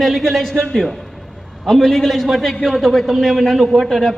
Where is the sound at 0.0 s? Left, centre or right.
Centre.